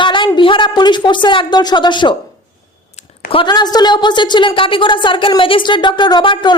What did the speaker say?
Kalain বিহারা police ফোর্সের একদল সদস্য। ঘটনাস্থলে উপস্থিত ছিলেন Katigorah circle magistrate doctor Robert.